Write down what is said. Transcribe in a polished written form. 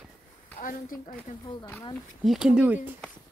I don't think I can hold on, man. You can do it.